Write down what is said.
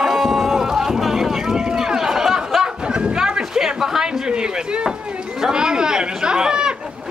Garbage can behind you, demon. Garbage can is your mouth.